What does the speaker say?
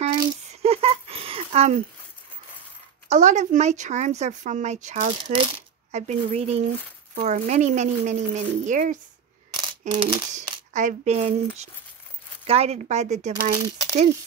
Charms. A lot of my charms are from my childhood. I've been reading for many, many, many, many years, and I've been guided by the divine since.